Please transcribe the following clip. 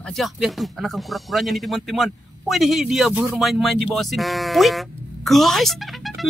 Aja, lihat tuh anakan kura-kuranya nih teman-teman. Wih, dia bermain-main di bawah sini. Wih, guys,